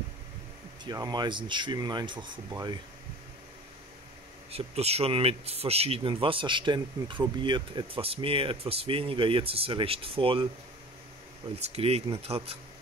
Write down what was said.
Die Ameisen schwimmen einfach vorbei. Ich habe das schon mit verschiedenen Wasserständen probiert, etwas mehr, etwas weniger. Jetzt ist er recht voll, weil es geregnet hat.